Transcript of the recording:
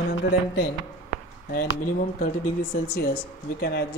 110 and minimum 30 degrees Celsius. We can adjust.